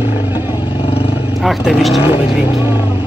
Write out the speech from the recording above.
Ach, te wyścigowe dźwięki.